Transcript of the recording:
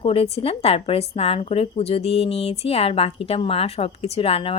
করেছিলাম, তারপরে স্নান করে পুজো দিয়ে নিয়েছি। আর বাকিটা মা সব কিছু রান্না।